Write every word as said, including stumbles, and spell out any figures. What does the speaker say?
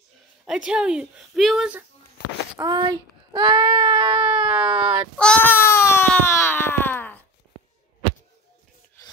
I tell you, viewers, I ah, ah!